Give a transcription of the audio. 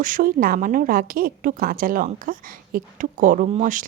অবশ্যই নামানোর আগে একটু কাঁচা লঙ্কা, একটু গরম মশলা।